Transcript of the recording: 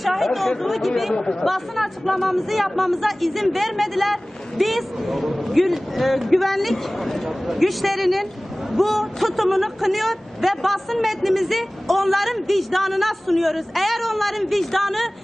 Şahit olduğu gibi basın açıklamamızı yapmamıza izin vermediler. Biz güvenlik güçlerinin bu tutumunu kınıyor ve basın metnimizi onların vicdanına sunuyoruz. Eğer onların vicdanı